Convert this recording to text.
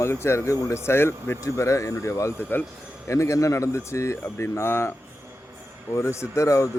மகிழ்ச்சியாக இருக்குது. உங்களுடைய செயல் வெற்றி பெற என்னுடைய வாழ்த்துக்கள். எனக்கு என்ன நடந்துச்சு அப்படின்னா, ஒரு சித்தர் ஆகிறதுக்கு.